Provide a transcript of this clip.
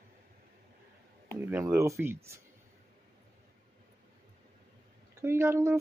Look at them little feet. You got a little